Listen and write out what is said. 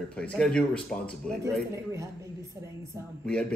Plates. You got to do it responsibly, right? Yesterday we had babysitting, so. We had.